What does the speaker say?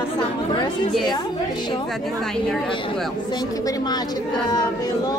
Some dresses, Yes, she is a designer as well. Thank you very much.